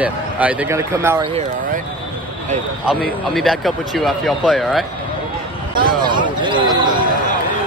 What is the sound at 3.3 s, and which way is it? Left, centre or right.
Speech, centre.